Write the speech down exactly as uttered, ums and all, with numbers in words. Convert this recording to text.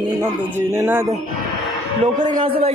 ना दो, जीने ना दो। लोकर कहाँ से?